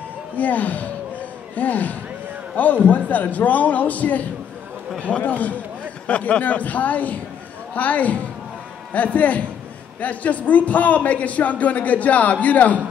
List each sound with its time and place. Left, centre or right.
0.4 s a man's voice: left